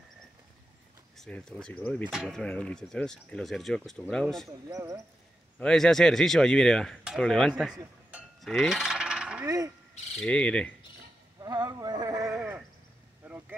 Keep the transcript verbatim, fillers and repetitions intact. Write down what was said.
Este es el toro Siloé, veinticuatro de enero dos mil veintitrés, en los ejercicios acostumbrados. No, ese hace ejercicio allí, mire, va, lo levanta. Sí. ¿Sí? Sí, mire. Ah, güey. ¿Pero qué?